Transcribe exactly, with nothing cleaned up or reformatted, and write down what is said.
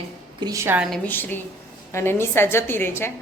ક્રિશા અને મિશ્રી અને નિશા જતી રહી છે.